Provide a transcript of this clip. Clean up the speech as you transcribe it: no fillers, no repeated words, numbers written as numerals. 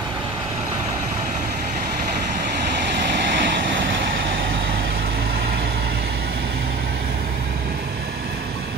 (no speech)